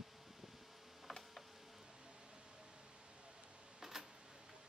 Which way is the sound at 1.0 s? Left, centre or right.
Centre.